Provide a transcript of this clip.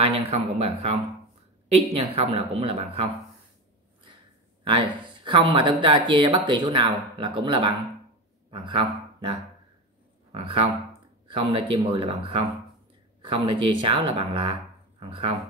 Nhân 0 cũng bằng 0, x nhân 0 là cũng là bằng 0. 0 mà chúng ta chia bất kỳ số nào là cũng là bằng 0. Nè, bằng 0. 0 đã chia 10 là bằng 0. 0 đã chia 6 là bằng 0.